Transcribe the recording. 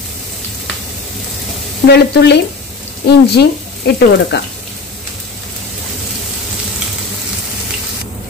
വെളുത്തുള്ളിയും ഇഞ്ചിയും ഇട്ട് കൊടുക്കാം.